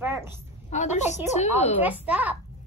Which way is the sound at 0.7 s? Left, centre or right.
Left.